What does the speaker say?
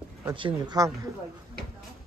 那进去看看。